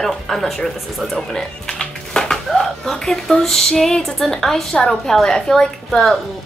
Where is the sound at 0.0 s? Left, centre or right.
Centre.